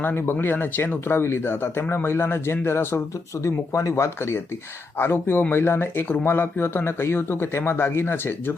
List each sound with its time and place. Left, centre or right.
0.0 s speech: left
3.4 s speech: left